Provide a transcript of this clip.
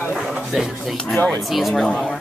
They go and See is worth more.